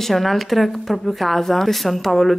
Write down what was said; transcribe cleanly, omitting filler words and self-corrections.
C'è un'altra proprio casa. Questo è un tavolo.